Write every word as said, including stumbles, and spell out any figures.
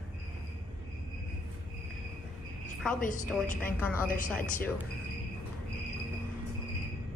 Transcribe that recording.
There's probably a storage bank on the other side too.